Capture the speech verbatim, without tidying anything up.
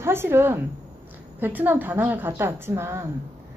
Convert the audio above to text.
사실은 베트남 다낭을 갔다 왔지만.